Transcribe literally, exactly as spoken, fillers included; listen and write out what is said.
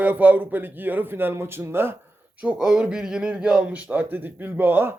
UEFA Avrupa Ligi yarı final maçında çok ağır bir yenilgi almıştı Athletic Bilbao.